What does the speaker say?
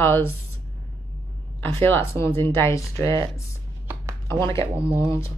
Because I feel like someone's in dire straits. I want to get one more on top.